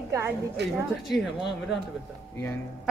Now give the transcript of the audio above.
قاعد. اي ما تحكيها، ما انتبهت. يعني.